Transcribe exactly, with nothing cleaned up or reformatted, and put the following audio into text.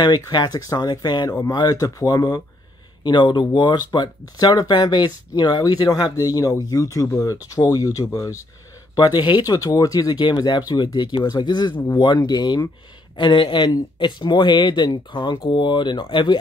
I'm a classic Sonic fan or Mario Supremo, you know, the worst. But some of the fan base, you know, at least they don't have the, you know, YouTuber, troll YouTubers. But the hatred towards Tears of the Game is absolutely ridiculous. Like, this is one game, and it, and it's more hated than Concord and every.